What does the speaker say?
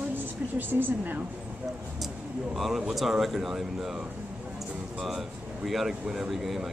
Where does this put your season now? What's our record? I don't even know. 2-5. We got to win every game, I